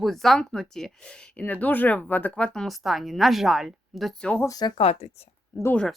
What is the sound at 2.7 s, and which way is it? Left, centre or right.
A woman's voice, centre.